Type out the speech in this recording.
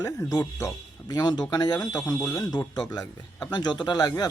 ডোর top. আপনি যখন দোকানে যাবেন তখন বলবেন ডোর টপ লাগবে, আপনার যতটা লাগবে।